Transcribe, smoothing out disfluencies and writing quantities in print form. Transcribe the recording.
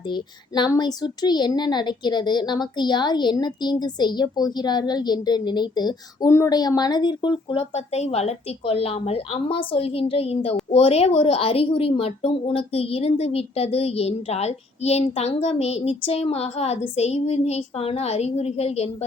நம்மை சுற்றி என்ன நடக்கிறது, நமக்கு யார் என்ன தீங்கு செய்ய போகிறார்கள் என்று நினைத்து உன்னுடைய மனதிற்குள் குழப்பத்தை வளர்த்தி கொள்ளாமல் அம்மா சொல்கின்ற இந்த ஒரே ஒரு அறிகுறி மட்டும் உனக்கு இருந்து விட்டது என்றால் என் தங்கமே, நிச்சயமாக அது செய்வினைக்கான அறிகுறிகள் என்பது.